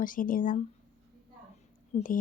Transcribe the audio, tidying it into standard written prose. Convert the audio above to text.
বসিয়ে দিলাম। দিয়ে।